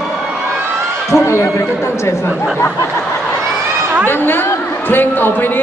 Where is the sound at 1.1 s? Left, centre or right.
Left.